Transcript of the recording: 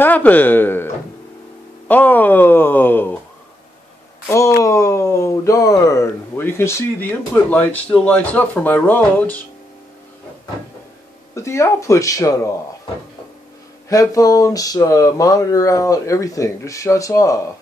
Happened? Oh, darn. Well, you can see the input light still lights up for my Rhodes, but the output shut off. Headphones, monitor out, everything just shuts off.